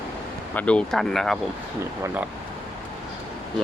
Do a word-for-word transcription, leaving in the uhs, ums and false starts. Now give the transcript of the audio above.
มาดูกันนะครับผมนี่หัวน็อต